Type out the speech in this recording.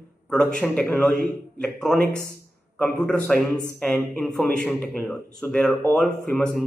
production technology, electronics, computer science and information technology. So they are all famous.